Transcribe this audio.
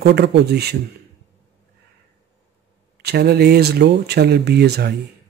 Counterposition. Channel A is low, channel B is high.